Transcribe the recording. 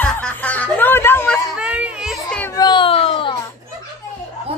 No, that was very easy, bro.